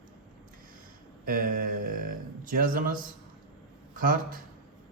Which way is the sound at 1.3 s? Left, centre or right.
Right.